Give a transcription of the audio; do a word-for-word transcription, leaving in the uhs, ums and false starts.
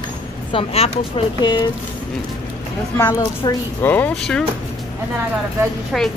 Some apples for the kids. Mm. That's my little treat. Oh, shoot. And then I got a veggie tray.